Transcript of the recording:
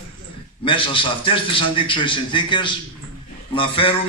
Μέσα σε αυτές τις αντίξοες συνθήκες να φέρουμε.